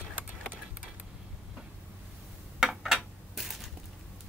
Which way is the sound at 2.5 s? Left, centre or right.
Centre.